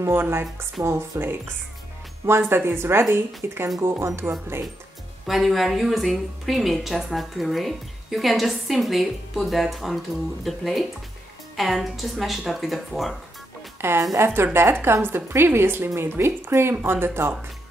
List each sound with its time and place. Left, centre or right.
0.0 s a woman's voice: right
5.2 s a woman's voice: centre
13.7 s a woman's voice: right